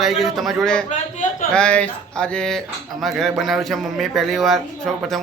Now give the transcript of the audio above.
આવી ગઈ છે તમારી જોડે. ગાઈસ, આજે અમારા ઘરે બનાવ્યું છે મમ્મી પહેલી વાર, સૌ પ્રથમ.